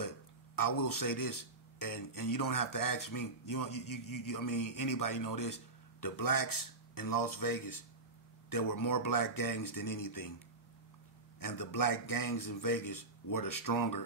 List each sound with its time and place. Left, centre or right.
0.6 s speech: left
11.3 s speech: left